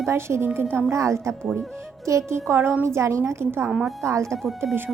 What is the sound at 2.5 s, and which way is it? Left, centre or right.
Speech, right.